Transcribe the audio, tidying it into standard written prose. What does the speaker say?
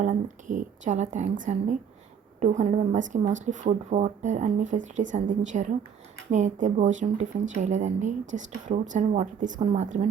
వాళ్ళందరికీ చాలా thanks అండి. 200 మెంబర్స్కి mostly food, water అన్ని ఫెసిలిటీస్ అందించారు. నేనైతే భోజనం, టిఫిన్ చేయలేదండి. Just fruits and water తీసుకుని మాత్రమే.